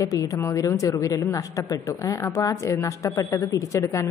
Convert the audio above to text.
പീഠമോതിരവും ചെറുവിരലും നഷ്ടപ്പെട്ടു. അപ്പോൾ ആ നഷ്ടപ്പെട്ടത് തിരിച്ചെടുക്കാൻ